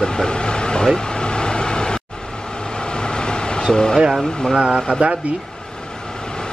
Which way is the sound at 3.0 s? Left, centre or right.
Left.